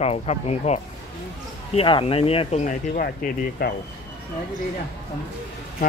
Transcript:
ก่าครับหลวงพ่อ ที่อ่านในนี้ตรงไหนที่ว่าเจดีย์เก่า ไหนเจดีย์เนี่ย